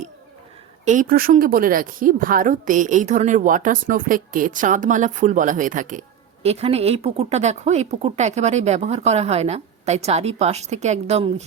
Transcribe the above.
এই প্রসঙ্গে বলে রাখি, ভারতে এই ধরনের ওয়াটার স্নোফ্লেককে চাঁদমালা ফুল বলা হয়ে থাকে। এখানে এই পুকুরটা দেখো, এই পুকুরটা একেবারেই ব্যবহার করা হয় না, তাই চারিপাশ থেকে একদম।